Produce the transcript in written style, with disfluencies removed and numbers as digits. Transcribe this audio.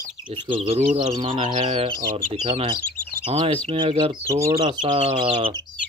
इसको ज़रूर आजमाना है और दिखाना है। हाँ, इसमें अगर थोड़ा सा।